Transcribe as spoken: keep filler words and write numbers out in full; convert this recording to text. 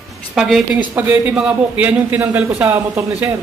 Spaghetti spaghetti mga bok. Yan yung tinanggal ko sa motor ni sir.